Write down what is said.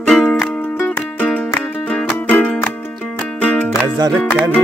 বেজার কেন?